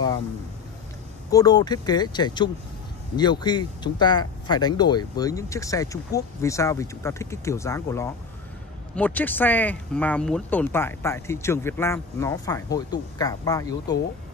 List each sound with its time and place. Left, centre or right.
1.3 s speech: centre